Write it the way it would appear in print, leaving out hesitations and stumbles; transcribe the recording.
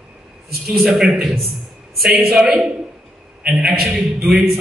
It's two separate things. Saying sorry and actually doing something.